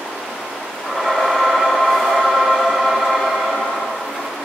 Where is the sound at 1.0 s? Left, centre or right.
Centre.